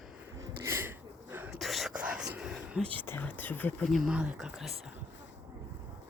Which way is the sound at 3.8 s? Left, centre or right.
Centre.